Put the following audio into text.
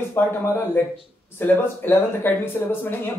Part हमारा syllabus 11th academic syllabus में नहीं है।